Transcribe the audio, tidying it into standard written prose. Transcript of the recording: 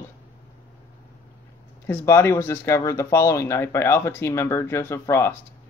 His body was discovered the following night by Alpha Team member Joseph Frost.